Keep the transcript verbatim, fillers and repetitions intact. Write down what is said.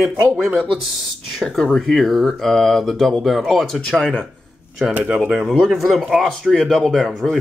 And, oh, wait a minute. Let's check over here. Uh, the double down. Oh, it's a China. China double down. We're looking for them Austria double downs. Really.